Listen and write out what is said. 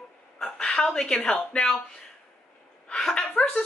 how they can help. Now, at first this